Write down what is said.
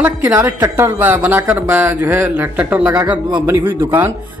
सड़क किनारे ट्रैक्टर बनाकर जो है ट्रैक्टर लगाकर बनी हुई दुकान।